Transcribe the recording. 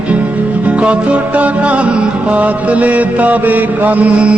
কতটা কান পাতলে তবে কান।